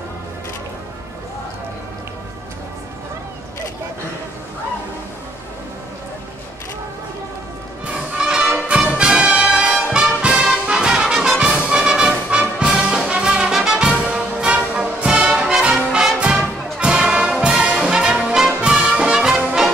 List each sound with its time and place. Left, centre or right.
7.9 s music: centre
10.2 s brass instrument: centre
11.6 s music: centre
15.6 s brass instrument: centre
18.6 s music: centre